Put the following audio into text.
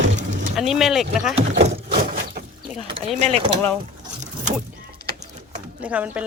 อันนี้แม่เหล็กนะคะ นี่ค่ะ อันนี้แม่เหล็กของเรา อุ๊ย นี่ค่ะมันเป็น